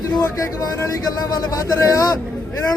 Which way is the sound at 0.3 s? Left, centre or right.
Left.